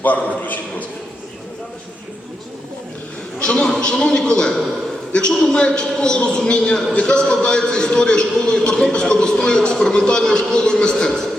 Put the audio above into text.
Барну включіть, будь ласка. Шановні колеги, якщо немає чіткого розуміння, яка складається історія школи Тернопільської обласної експериментальної школи мистецтв,